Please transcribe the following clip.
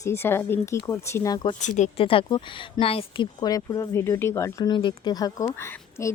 সারাদিন কি করছি না করছি দেখতে থাকো, না স্কিপ করে পুরো ভিডিওটি কন্টিনিউ দেখতে থাকো। এই।